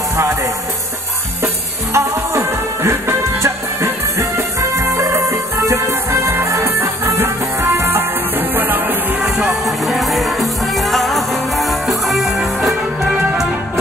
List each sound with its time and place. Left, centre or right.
0.1 s music: right
2.0 s music: right
9.8 s music: centre